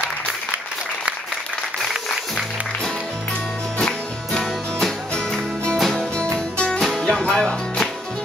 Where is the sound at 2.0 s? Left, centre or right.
Centre.